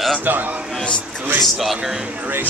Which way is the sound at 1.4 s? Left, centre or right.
Centre.